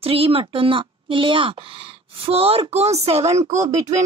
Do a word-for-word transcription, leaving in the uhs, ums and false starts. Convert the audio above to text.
Three மட்டும்தான் இல்லையா? ஃபோருக்கும் செவனுக்கும் between.